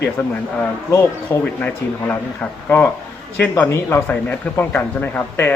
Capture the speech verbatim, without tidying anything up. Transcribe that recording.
ปรียบเสมือนเอ่อโรคโควิด สิบเก้า ของเราเนี่ยครับก็เช่นตอนนี้เราใส่แมสเพื่อป้องกันใช่ไหมครับแต่